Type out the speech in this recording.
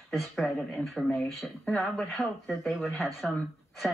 The spread of information. And I would hope that they would have some.